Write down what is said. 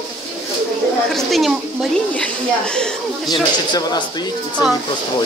Христині Марії. Ні, значить, це вона стоїть і це її просто.